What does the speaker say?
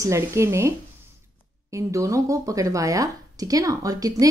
लड़के ने इन दोनों को पकड़वाया, ठीक है ना, और कितने?